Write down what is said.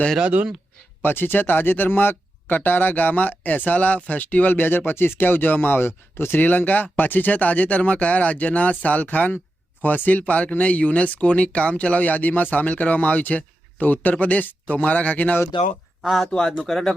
દહેરાદૂન. પછી છે, તાજેતરમાં કટારા ગામા એસાલા ફેસ્ટિવલ 2025 ક્યાં ઉજવવામાં આવ્યો? તો શ્રીલંકા. પછી છે, તાજેતરમાં કયા રાજ્યના સાલખાન ફોસિલ પાર્કને યુનેસ્કોની કામચલાઉ યાદીમાં સામેલ કરવામાં આવ્યું છે? તો ઉત્તર પ્રદેશ. તો મારા ખાખીના યોદ્ધાઓ, આ હતું આજનું કરંટ.